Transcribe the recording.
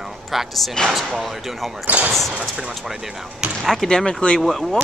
Practicing basketball or doing homework. That's pretty much what I do now. Academically, what